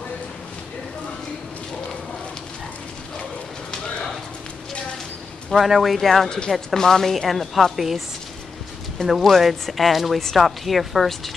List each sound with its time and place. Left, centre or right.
5.5 s a woman's voice: centre
6.2 s speech: centre
6.5 s a woman's voice: centre
9.0 s a woman's voice: centre